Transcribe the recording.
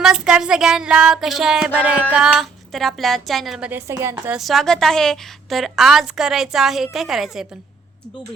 नमस्कार सगळ्यांना, कशा आहे, बरं आहे का? तर आपल्या चॅनलमध्ये सगळ्यांचं स्वागत आहे. तर आज करायचं आहे, काय करायचं आहे पण?